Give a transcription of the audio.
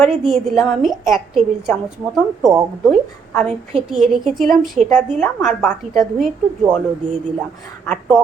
এবারে দিয়ে দিলাম আমি 1 টেবিল চামচ মতন টক দই, আমি ফেটিয়ে রেখেছিলাম সেটা দিলাম, আর বাটিটা ধুয়ে একটু জলও দিয়ে দিলাম। আর টক